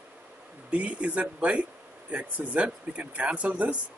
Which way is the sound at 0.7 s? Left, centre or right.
Right.